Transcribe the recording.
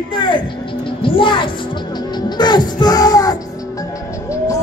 Midwest Misfits!